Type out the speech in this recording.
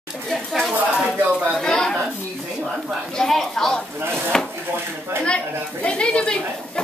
Well, I can go by this, I can use him. I'm right. The hat taller. When I got washing the face, I got They need to be.